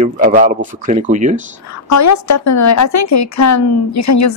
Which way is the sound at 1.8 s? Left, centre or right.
Left.